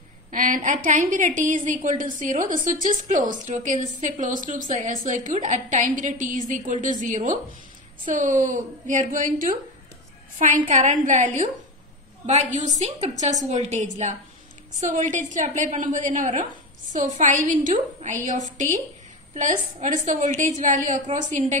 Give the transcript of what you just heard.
And at time period t is equal to 0, the switch is closed. Okay, this is a closed loop circuit at time period t is equal to 0. So we are going to find current value by using Kirchhoff's voltage law. So voltage law apply பண்ணும்போது என்ன வரும்? So 5 into I of t plus what is the voltage value across inductor?